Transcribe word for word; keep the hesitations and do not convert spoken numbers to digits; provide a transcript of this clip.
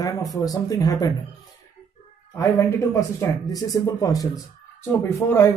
Time of uh, something happened. I went to bus stand. This is simple past tense. So before I.